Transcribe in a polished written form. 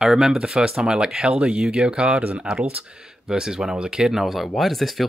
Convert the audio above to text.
I remember the first time I like held a Yu-Gi-Oh card as an adult versus when I was a kid, and I was like, why does this feel